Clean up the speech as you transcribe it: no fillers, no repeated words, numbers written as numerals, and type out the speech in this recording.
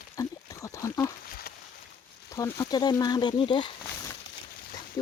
อันนี้ขอถอนเอา ถอนเอาจะได้มาแบบนี้เด้อ